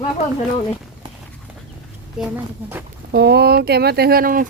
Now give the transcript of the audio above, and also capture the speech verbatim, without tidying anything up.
มาเพิ่มสนุกนี่ แกมาจาก โอ้แกมาแต่เฮือนน้อง.